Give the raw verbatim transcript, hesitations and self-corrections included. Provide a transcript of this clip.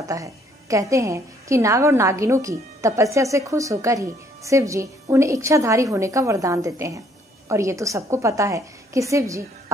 है। कहते हैं कि नाग और नागिनों की तपस्या से खुश होकर ही शिव जी उन्हें इच्छाधारी होने का वरदान देते हैं। और ये तो सबको पता है कि शिव जी।